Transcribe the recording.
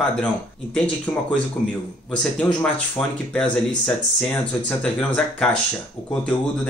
Padrão. Entende aqui uma coisa comigo. Você tem um smartphone que pesa ali 700, 800 gramas a caixa, o conteúdo.